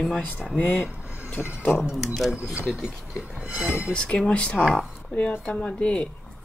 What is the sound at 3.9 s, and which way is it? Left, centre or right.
Speech, left.